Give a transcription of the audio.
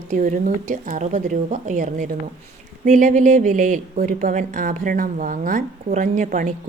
160 രൂപ ഉയർന്നിരുന്നു. നിലവിലെ വിലയിൽ ഒരു പവൻ ആഭരണം വാങ്ങാൻ കുറഞ്ഞ പണിക്കൂലി.